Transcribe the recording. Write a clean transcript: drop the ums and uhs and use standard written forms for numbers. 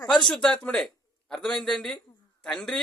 పరిశుద్ధాత్ముడే. అర్థమైందండి? తండ్రి.